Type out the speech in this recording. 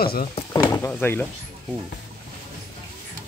Kurwa, za ile?